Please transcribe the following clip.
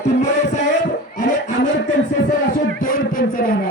तुंबळे साहेब आणि अमर कंसे सर असे दोन पंच राहणार.